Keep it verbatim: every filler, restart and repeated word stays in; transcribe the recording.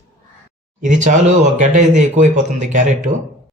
ఇది చాలు, ఒక గడ్డ అయితే ఎక్కువైపోతుంది క్యారెట్.